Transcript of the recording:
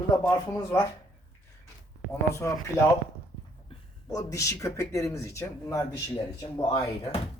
Burada barfımız var. Ondan sonra pilav. Bu dişi köpeklerimiz için. Bunlar dişiler için. Bu ayrı.